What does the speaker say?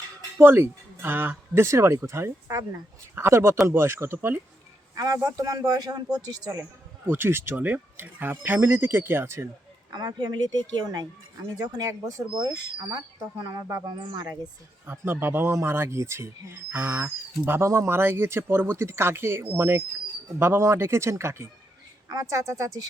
পলি, দেশের বাড়ি কোথায়? পাবনা। আপনার বর্তমান বয়স কত পলি? আমার বর্তমান বয়স এখন 25 চলে। 25 চলে। ফ্যামিলিতে কে কে আছেন? আমার ফ্যামিলিতে কেউ নাই। আমি যখন 1 বছর বয়স আমার, তখন আমার বাবা মা মারা গেছে। আপনার বাবা মা মারা গিয়েছে। হ্যাঁ। বাবা মা মারা গিয়েছে, পরবর্তীতে কাকে, মানে বাবা মা ডেকেছেন কাকে? আমার চাচা চাচির।